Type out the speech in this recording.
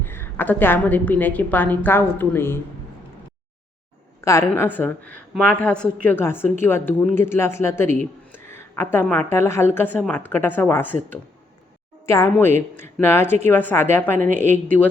आता त्यामध्ये पिण्याचे पाणी का ओतू नये? कारण असं, माठ हा स्वच्छ घासून किंवा धुवून घेतला असला तरी आता माठाला हलकासा मातकट असा वास येतो. त्यामुळे नळाच्या किंवा साध्या पाण्याने एक दिवस.